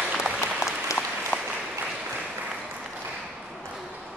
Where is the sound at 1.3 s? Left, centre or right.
Left.